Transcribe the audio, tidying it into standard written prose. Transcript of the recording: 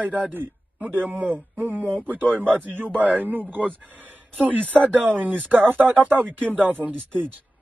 That day. Mo dẹ̀ mọ̀, mo mọ̀ pé tọ́yìn bá ti yó báyìí, I know because so he sat down in his car after we came down from the stage.